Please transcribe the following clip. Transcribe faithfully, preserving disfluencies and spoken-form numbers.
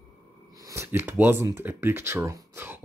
It wasn't a picture.